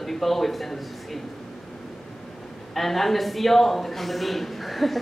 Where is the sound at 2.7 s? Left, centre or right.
Centre.